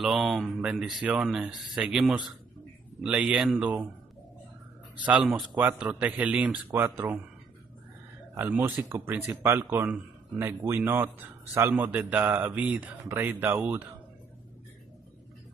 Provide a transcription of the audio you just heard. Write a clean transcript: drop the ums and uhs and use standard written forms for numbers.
Shalom, bendiciones. Seguimos leyendo Salmos 4, Tehilim 4. Al músico principal con Neguinot, Salmo de David, rey Daud.